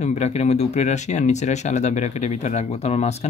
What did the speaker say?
ব্র্যাকেটের মধ্যে উপরের রাশি আর নিচের রাশি আলাদা ব্র্যাকেটের ভিতর রাখবো। তারপর মাঝখানে।